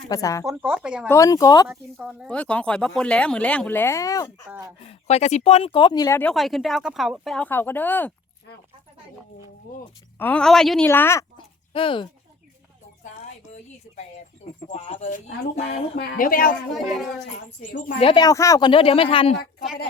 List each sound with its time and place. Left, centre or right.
0.1 s speech: centre
0.4 s speech: centre
1.0 s speech: centre
2.0 s speech: centre
4.4 s speech: centre
4.9 s speech: left; by 8.1 s centre
10.2 s speech: centre; by 12.0 s left
14.7 s speech: left
18.0 s speech: centre